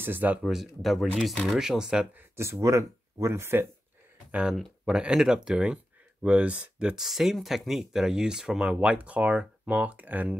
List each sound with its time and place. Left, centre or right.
0.0 s speech: right
0.4 s speech: centre
2.3 s speech: right
4.3 s speech: centre
7.0 s speech: centre; by 10.3 s right